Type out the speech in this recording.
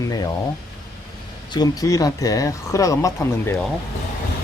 네요. 지금 주인한테 허락을 맡았는데요.